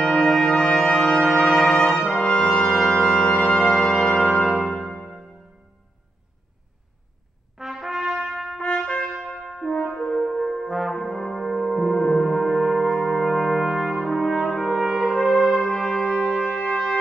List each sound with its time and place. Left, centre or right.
0.3 s brass instrument: centre
4.2 s church bell: centre
7.5 s brass instrument: centre
8.7 s trumpet: left
9.2 s brass instrument: centre
16.2 s trumpet: centre